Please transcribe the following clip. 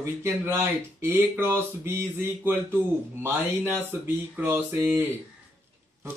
We can write A cross B is equal to minus B cross A.